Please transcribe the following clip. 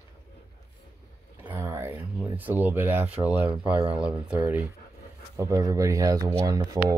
Alright, it's a little bit after 11, probably around 11:30. Hope everybody has a wonderful